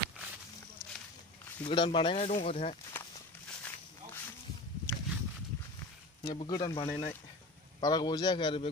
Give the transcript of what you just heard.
गोदान बानायनाय दङ ओरैहाय, बेबो गोदान बानायनाय, बारा गोबाव जायाखै आरो बे।